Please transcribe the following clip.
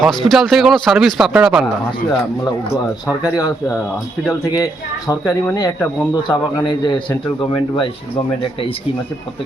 Hospital থেকে কোনো service আপনারা পান না? মানে সরকারি হসপিটাল থেকে, সরকারি মানে একটা বন্ধ চা বাগানে যে সেন্ট্রাল গভর্নমেন্ট বা স্টেট গভর্নমেন্ট একটা স্কিম আছে, প্রত্যেক।